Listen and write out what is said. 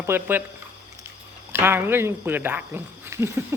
เปิดเปิด ทางก็ยังเปิดดัก